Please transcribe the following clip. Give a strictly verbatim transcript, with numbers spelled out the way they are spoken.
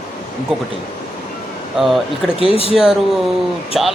ఇంకొకటి, ఇక్కడ కేసీఆర్ చాలా.